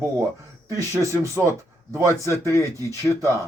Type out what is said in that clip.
Було 1723 Чита.